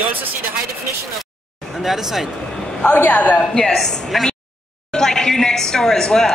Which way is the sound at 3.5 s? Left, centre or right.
Centre.